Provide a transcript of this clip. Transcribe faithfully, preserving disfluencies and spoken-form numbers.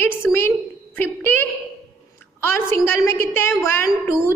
It's mean fifty. और single में कितने हैं? One two.